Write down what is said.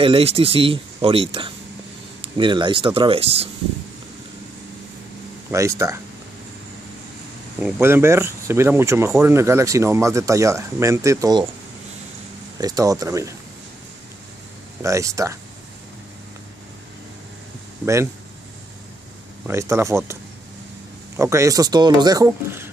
El HTC ahorita. Miren, ahí está otra vez. Ahí está. Como pueden ver, se mira mucho mejor en el Galaxy Note, más detalladamente todo. Esta otra, miren. Ahí está. ¿Ven? Ahí está la foto. Ok, esto es todo, los dejo.